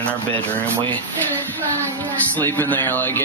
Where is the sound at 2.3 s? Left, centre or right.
Left.